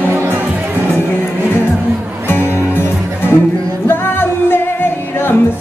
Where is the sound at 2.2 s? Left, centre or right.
Left.